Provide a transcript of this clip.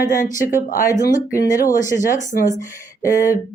Çıkıp aydınlık günlere ulaşacaksınız.